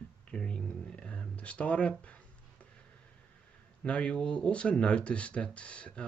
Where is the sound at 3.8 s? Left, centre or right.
Centre.